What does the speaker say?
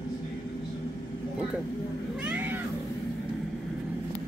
Okay.